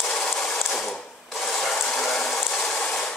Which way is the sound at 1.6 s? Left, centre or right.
Centre.